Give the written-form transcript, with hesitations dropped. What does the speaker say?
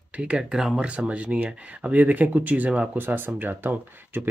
ठीक है, ग्रामर समझनी है। अब ये देखें, कुछ चीज़ें मैं आपको साथ समझाता हूँ जो।